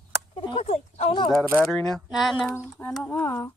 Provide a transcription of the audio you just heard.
Get it quickly. Oh no. Is that a battery now? No, I don't know.